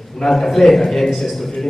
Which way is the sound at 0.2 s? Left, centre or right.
Centre.